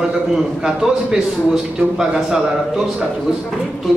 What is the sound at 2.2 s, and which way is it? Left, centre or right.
A man's voice, centre.